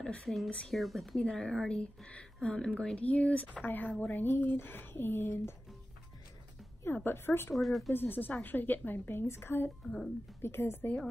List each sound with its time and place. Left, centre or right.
0.0 s speech: centre
0.7 s speech: centre
3.0 s a woman's voice: left
7.1 s a woman's voice: left
7.5 s speech: centre
7.9 s a woman's voice: left